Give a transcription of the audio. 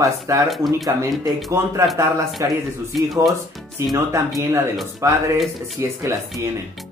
Bastar únicamente con tratar las caries de sus hijos, sino también la de los padres, si es que las tienen.